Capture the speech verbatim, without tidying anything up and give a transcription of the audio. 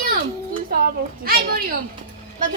তুই চালা। আই মরিয়ম।